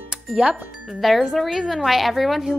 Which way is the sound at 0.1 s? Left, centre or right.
Right.